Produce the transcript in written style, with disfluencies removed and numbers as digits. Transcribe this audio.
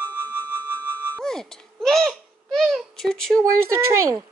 What? Choo-choo, where's the train?